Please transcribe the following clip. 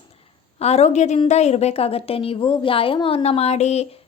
ಆರೋಗ್ಯದಿಂದ ಇರಬೇಕಾಗತ್ತೆ. ನೀವು ವ್ಯಾಯಾಮವನ್ನು ಮಾಡಿ.